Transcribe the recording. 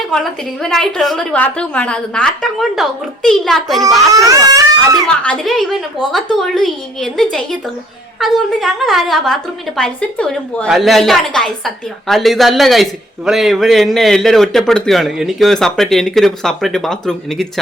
കൊള്ളത്തില്ല. ഇവനായിട്ടുള്ളൊരു ബാത്റൂമാണ് അത്. നാറ്റം കൊണ്ടോ വൃത്തിയില്ലാത്തൊരു ബാത്റൂമാണ് അത്. അതിലേ ഇവൻ പോകത്തുള്ളൂ, എന്തും ചെയ്യത്തുള്ളൂ. അതുകൊണ്ട് ഞങ്ങൾ ആരും ആ ബാത്റൂമിന്റെ പരിസരത്ത് പോലും പോകാറില്ല. അല്ല, അല്ല. ഇതാണ് ഗൈസ് സത്യം. അല്ല, ഇതല്ല ഗൈസ്, ഇവിടെ എന്നെ എല്ലാവരും ഒറ്റപ്പെടുത്തുകയാണ്. എനിക്കൊരു സെപ്പറേറ്റ് ബാത്റൂം, എനിക്ക്.